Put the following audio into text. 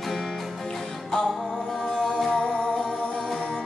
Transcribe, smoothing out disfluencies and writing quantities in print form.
All.